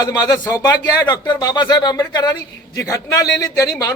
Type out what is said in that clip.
आज माझं सौभाग्य आहे, डॉक्टर बाबासाहेब आंबेडकरांनी जी घटना लिहिली त्यांनी.